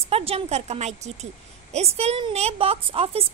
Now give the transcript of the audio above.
पर जमकर कमाई की थी। इस फिल्म ने बॉक्स ऑफिस।